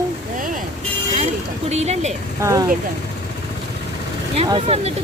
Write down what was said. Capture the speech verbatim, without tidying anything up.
കുടിയിലല്ലേ? ആ. ഞാൻ വന്നിട്ട്.